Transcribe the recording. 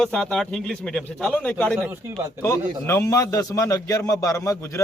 7, 8 English medium છે. ચાલો ને કાઢીને उसकी भी बात તો 9માં, 10માં, 11માં, 12માં ગુજરાતી.